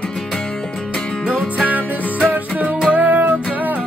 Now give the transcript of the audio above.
No time to search the world.